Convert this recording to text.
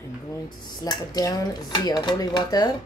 I'm going to slap it down the holy water.